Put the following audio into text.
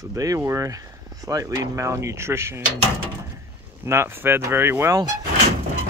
So they were slightly malnutrition, not fed very well.